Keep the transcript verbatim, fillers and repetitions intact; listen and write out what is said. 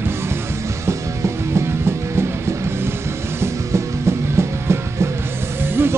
Lose.